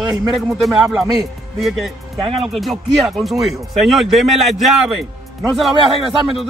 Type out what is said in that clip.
Y mire cómo usted me habla a mí. Dije que haga lo que yo quiera con su hijo. Señor, deme la llave. No se la voy a regresar mientras usted